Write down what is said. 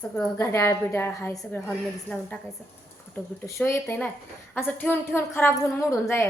सगळं घड्याळ बिड्याळ हाय सगळं हॉलमध्येच लावून टाकायचं. फोटो बिटो शो येतंय ना, असं ठेवून ठेवून खराब होऊन मोडून जाय.